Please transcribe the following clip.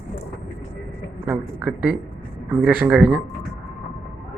എല്ലാം കിട്ടി, ഇമിഗ്രേഷൻ കഴിഞ്ഞ്.